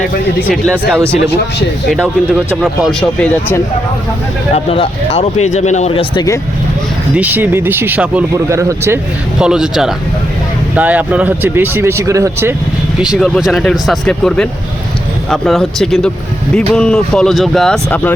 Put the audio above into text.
Seedless কাগজি লেবু, এটাও কিন্তু হচ্ছে আপনারা ফল সহ পেয়ে যাচ্ছেন। আপনারা আরও পেয়ে যাবেন আমার কাছ থেকে দেশি বিদেশি সকল প্রকারের হচ্ছে ফলজ চারা। তাই আপনারা হচ্ছে বেশি বেশি করে হচ্ছে কৃষি গল্প চ্যানেলটা একটু সাবস্ক্রাইব করবেন। আপনারা হচ্ছে কিন্তু বিভিন্ন ফলজ গাছ আপনারা।